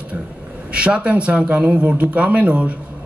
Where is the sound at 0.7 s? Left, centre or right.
Centre.